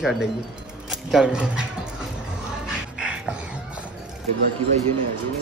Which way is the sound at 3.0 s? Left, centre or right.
Centre.